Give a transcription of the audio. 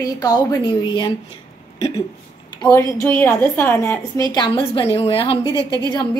ये काऊ बनी हुई है। और जो ये राजस्थान है इसमें कैमल्स बने हुए हैं। हम भी देखते हैं कि हम भी।